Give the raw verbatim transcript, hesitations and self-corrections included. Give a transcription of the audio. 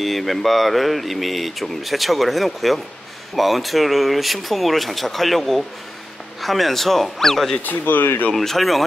이 맨발을 이미 좀 세척을 해 놓고요. 마운트를 신품으로 장착하려고 하면서 한 가지 팁을 좀 설명할.